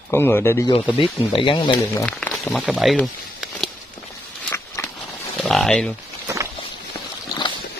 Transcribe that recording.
Có người đã đi vô tao biết mình bẫy gắn bẫy liền rồi, tao mắc cái bẫy luôn. Lại luôn.